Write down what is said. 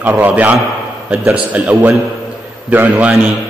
الرابعة، الدرس الأول، بعنوان.